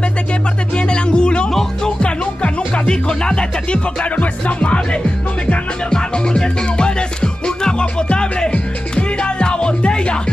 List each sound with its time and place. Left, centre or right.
0.7 s speech: left
1.5 s speech: centre
2.0 s music: left
4.0 s music: left
5.9 s music: centre